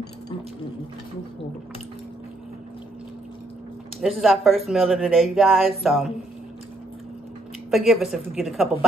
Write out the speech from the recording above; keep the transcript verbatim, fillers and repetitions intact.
This is our first meal of the day, you guys. So forgive us if we get a couple bites.